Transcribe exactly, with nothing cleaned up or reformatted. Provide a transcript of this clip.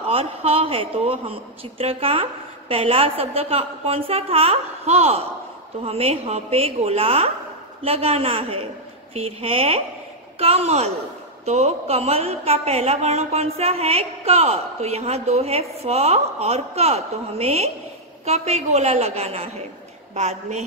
और ह है, तो हम चित्र का पहला शब्द का कौन सा था? ह, तो हमें ह पे गोला लगाना है। फिर है कमल, तो कमल का पहला वर्ण कौन सा है? क, तो यहाँ दो है फ और क, तो हमें क पे गोला लगाना है। बाद में।